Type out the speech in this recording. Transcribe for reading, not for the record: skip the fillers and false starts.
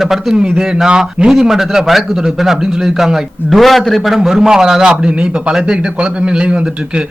படத்தின் மீது நான் நீதிமன்றத்துல வழக்கு தொடுப்பேன் அப்படின்னு சொல்லியிருக்காங்க. டோரா திரைப்படம் வருமா வராதா அப்படின்னு இப்ப பல பேர்கிட்ட குழப்பமே நிலவி வந்துட்டு இருக்கு.